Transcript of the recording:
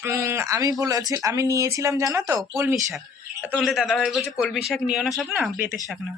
আমি নিয়েছিলাম জানো তো কলমি শাক। তোমাদের দাদাভাই বলছে কলমি শাক নিও না সব না, বেতের শাক নাও।